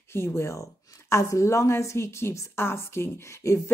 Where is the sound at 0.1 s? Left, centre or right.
Left.